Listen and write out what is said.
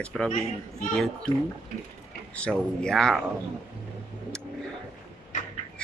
It's probably in video 2. So yeah.